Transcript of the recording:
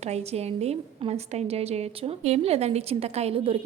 Try చేయండి, మస్తు enjoy చేయొచ్చు. ఏం లేదండి, చింతకాయలు దొరికి.